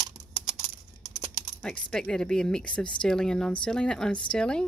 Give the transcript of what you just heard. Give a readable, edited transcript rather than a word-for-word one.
I expect there to be a mix of sterling and non-sterling. That one's sterling.